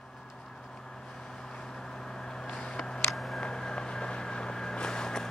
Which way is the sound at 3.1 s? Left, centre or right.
Centre.